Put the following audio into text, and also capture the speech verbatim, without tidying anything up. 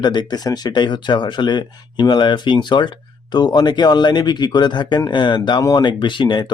দেখতেছেন সেটাই হচ্ছে আসলে হিমালয়া পিঙ্ক সল্ট। তো অনেকে অনলাইনে বিক্রি করে থাকেন, দামও অনেক বেশি নেয়।